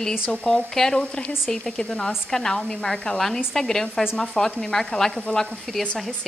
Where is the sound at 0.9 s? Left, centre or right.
Left.